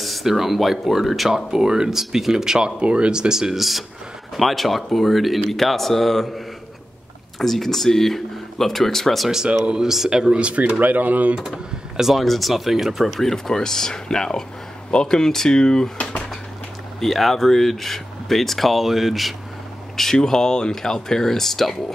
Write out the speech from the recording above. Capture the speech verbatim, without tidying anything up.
Their own whiteboard or chalkboard. Speaking of chalkboards, this is my chalkboard in mi casa. As you can see, love to express ourselves. Everyone's free to write on them, as long as it's nothing inappropriate, of course. Now, welcome to the average Bates College Chew Hall and Kalperis double.